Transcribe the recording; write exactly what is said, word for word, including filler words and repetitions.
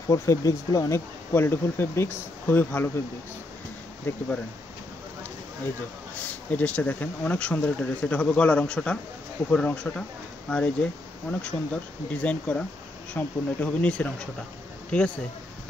Four ফেব্রিক্সগুলো অনেক কোয়ালিটিফুল fabrics, খুবই ভালো ফেব্রিক্স, দেখতে পারেন। এই যে এই ড্রেসটা দেখেন, অনেক সুন্দর একটা ড্রেস। এটা হবে গলার অংশটা, উপরের অংশটা, আর এই যে অনেক সুন্দর ডিজাইন করা সম্পূর্ণ। এটা হবে নিচের অংশটা, ঠিক আছে।